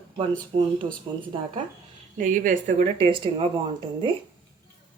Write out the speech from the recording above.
1 spoon 2 spoons దాకా నెయ్యి వేస్తే కూడా టేస్ట్ ఇంకా బాగుంటుంది.